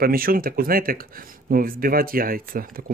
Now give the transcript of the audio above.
Помещен в таку, знаєте, як, ну, взбивать яйца, таку.